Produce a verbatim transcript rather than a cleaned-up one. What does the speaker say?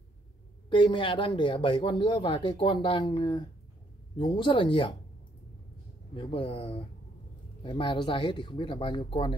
Cây mẹ đang đẻ bảy con nữa và cây con đang nhú rất là nhiều. Nếu mà ngày mai nó ra hết thì không biết là bao nhiêu con này.